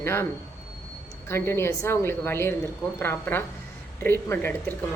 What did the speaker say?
கண்டினியூஸாக உங்களுக்கு வலி இருந்திருக்கும், ப்ராப்பராக ட்ரீட்மெண்ட் எடுத்திருக்க.